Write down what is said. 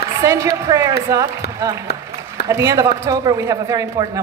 Send your prayers up. At the end of October, we have a very important